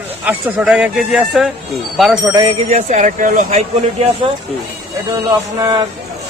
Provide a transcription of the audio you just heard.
800 টাকা কেজি আছে, 1200 টাকা কেজি আছে। আর একটা হলো হাই কোয়ালিটি আছে, এটা হলো আপনার।